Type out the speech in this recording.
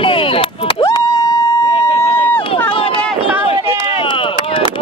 Woo! Follow it in, follow it in.